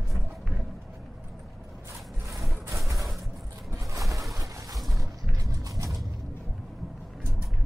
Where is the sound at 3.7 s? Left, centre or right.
Right.